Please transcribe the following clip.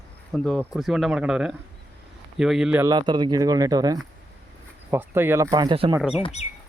ಒಂದು ಕೃಷಿ ಹೊಂಡ ಮಾಡ್ಕೊಂಡವ್ರೆ. ಇವಾಗ ಇಲ್ಲಿ ಎಲ್ಲ ಥರದ ಗಿಡಗಳು ನೆಟ್ಟವ್ರೆ. ಹೊಸ್ದಾಗಿ ಎಲ್ಲ ಪ್ಲಾಂಟೇಶನ್ ಮಾಡಿರೋದು.